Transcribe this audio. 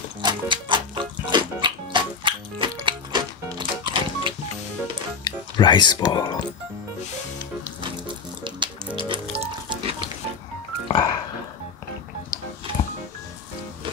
Rice ball.